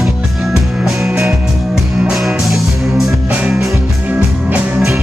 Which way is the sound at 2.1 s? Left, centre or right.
Centre.